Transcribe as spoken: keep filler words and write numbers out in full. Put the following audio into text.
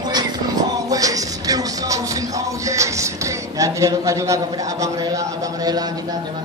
Dan tidak lupa juga kepada Abang Rela, Abang Rela kita, terima.